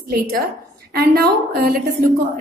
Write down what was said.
later. And now let us look.